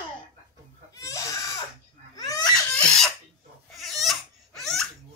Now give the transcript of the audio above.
ដាក់កំហិតទំហំប្រចាំឆ្នាំទិញទ្រព្យ។